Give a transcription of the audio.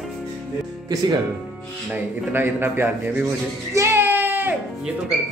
किसी कर लो। नहीं, इतना इतना प्यार नहीं है अभी मुझे। ये तो करते।